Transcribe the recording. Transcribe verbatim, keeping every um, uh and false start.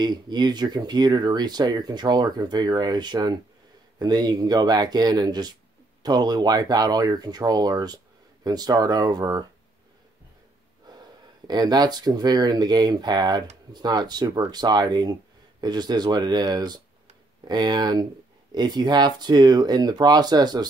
Use your computer to reset your controller configuration, and then you can go back in and just totally wipe out all your controllers and start over. And that's configuring the gamepad. It's not super exciting. It just is what it is. And if you have to, in the process of